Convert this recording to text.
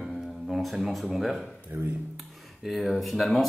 Dans l'enseignement secondaire. Eh oui. Et finalement,